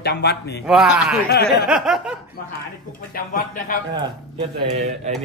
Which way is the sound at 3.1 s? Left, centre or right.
Left.